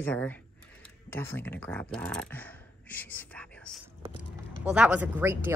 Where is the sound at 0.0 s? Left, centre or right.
Centre.